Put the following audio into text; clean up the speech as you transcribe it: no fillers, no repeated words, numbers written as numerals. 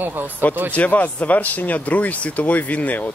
От для вас завершення Другої світової війни. От.